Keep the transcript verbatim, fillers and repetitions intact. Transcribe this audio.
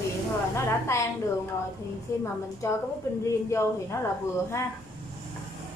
Rồi nó đã tan đường rồi thì khi mà mình cho cái whipping cream vô thì nó là vừa ha.